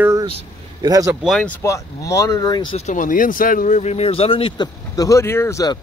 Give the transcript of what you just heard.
It has a blind spot monitoring system on the inside of the rearview mirrors. Underneath the hood here is a